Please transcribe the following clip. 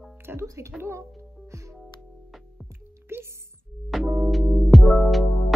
Cadeau, c'est cadeau, hein. Peace.